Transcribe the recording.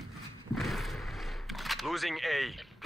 Losing A.